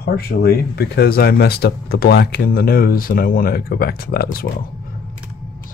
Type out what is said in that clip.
Partially because I messed up the black in the nose and I want to go back to that as well.